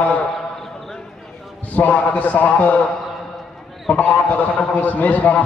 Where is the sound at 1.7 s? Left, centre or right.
Left.